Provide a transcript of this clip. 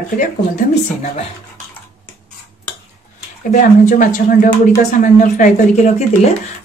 କରି ଆକୁ ମଧ୍ୟ ମିଶାଇ ନେବା। ଏବେ ଆମେ ଯେଉଁ ମାଛ ଖଣ୍ଡ ଗୁଡ଼ିକ ସାମାନ୍ୟ ଫ୍ରାଏ କରିକି ରଖିଥିଲେ।